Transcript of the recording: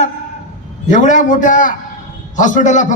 एवढ्या मोठ्या हॉस्पिटलला.